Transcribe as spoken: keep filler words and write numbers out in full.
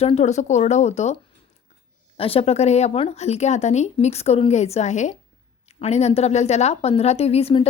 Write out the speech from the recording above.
थोडंसं कोरडं होतं. अशा प्रकारे हे आपण हलक्या हाताने मिक्स करून घ्यायचं आहे आणि नंतर आपल्याला त्याला पंधरा ते वीस मिनटं.